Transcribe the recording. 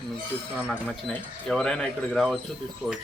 తీసుకున్నాను, నాకు నచ్చినాయి. ఎవరైనా ఇక్కడికి రావచ్చు, తీసుకోవచ్చు.